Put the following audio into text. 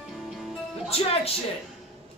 Objection!